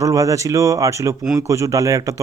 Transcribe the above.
পটল ভাজা ছিল, আর ছিল পুঁই কচুর ডালের একটা।